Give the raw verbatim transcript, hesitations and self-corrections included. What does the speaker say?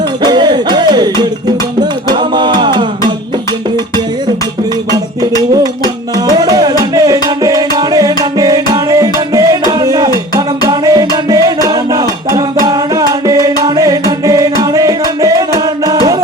எடுத்து வந்த ஆமா. மல்லி என்று பெயர் முற்று வளர்த்திடுவோம் அண்ணா. போடு நன்னே நன்னே நானே நன்னே நானே நன்னே நானா தனம் தானே நன்னே நானா தனம் தானே நானே நன்னே நானே நன்னே நானா.